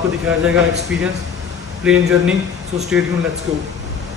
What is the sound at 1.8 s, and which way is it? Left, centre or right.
Speech, centre.